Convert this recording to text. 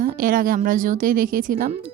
এর আগে আমরা জুতেই দেখিয়েছিলাম।